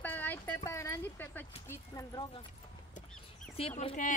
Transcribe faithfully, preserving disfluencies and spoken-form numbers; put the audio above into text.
Hay pepa grande y pepa chiquita. Me droga. Sí, porque...